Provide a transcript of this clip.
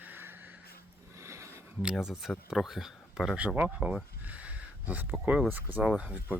Я за це трохи переживав, але заспокоїли, сказали, відповідати.